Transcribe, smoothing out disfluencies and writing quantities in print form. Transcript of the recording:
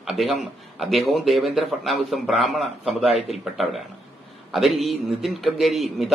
അദ്ദേഹവും ദേവേന്ദ്ര ഫട്നാവിസും ബ്രാഹ്മണ സമുദായത്തിൽപ്പെട്ടവരാണ്. അതിൽ ഈ നിതിൻ ഗഡ്കരി